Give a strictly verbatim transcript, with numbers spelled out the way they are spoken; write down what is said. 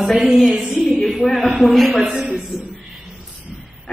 On dit des niaiseries, mais des fois, on est émotif aussi.